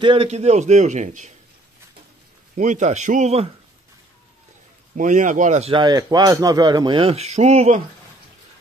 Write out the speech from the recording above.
Inteiro que Deus deu, gente. Muita chuva. Manhã agora já é quase 9 horas da manhã. Chuva.